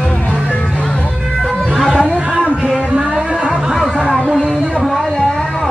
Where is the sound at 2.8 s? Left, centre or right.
Centre.